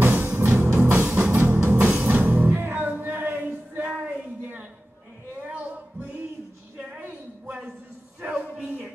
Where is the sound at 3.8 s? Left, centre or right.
Right.